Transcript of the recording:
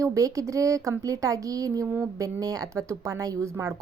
ನೀವು ಬೇಕಿದ್ರೆ ಕಂಪ್ಲೀಟಾಗಿ ನೀವು ಬೆಣ್ಣೆ ಅಥವಾ ತುಪ್ಪನ ಯೂಸ್.